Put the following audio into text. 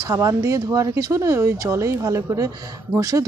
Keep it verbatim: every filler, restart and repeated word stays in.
সাবান দিয়ে ধোয়ার কিছু নেই, ওই জলেই ভালো করে ঘষে।